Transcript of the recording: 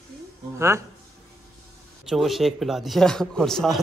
हाँ, बच्चों को शेक पिला दिया और साथ।